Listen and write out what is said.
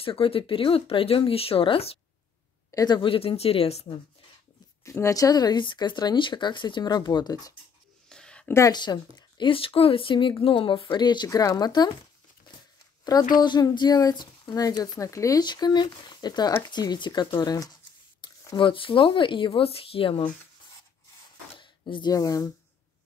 Какой-то период пройдем еще раз. Это будет интересно. Начать родительская страничка, как с этим работать. Дальше. Из школы семи гномов речь грамота. Продолжим делать. Она идет с наклеечками. Это activity, которые. Вот слово и его схема. Сделаем.